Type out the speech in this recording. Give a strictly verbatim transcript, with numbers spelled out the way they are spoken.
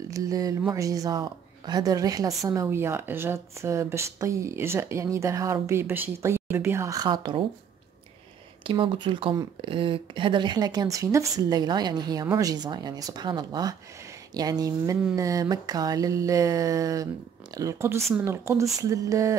المعجزة، هذا الرحلة السماوية جات باش طي يعني دارها ربي باش يطيب بها خاطره. كما قلت لكم هذا الرحلة كانت في نفس الليلة، يعني هي معجزة، يعني سبحان الله، يعني من مكة للقدس، من القدس.